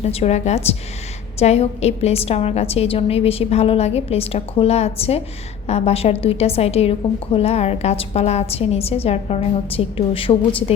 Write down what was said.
কৃষ্ণচূড়া গাছ। যাই হোক, এই প্লেসটা আমার কাছে এই জন্যই বেশি ভালো লাগে। প্লেসটা খোলা আছে, বাসার দুইটা সাইডে এরকম খোলা আর গাছপালা আছে নিচে, যার কারণে হচ্ছে একটু সবুজ।